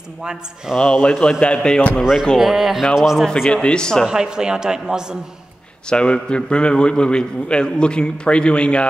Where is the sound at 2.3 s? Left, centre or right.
Centre.